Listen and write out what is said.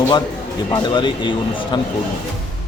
ধন্যবাদ যে বারে বারে এই অনুষ্ঠান করুন।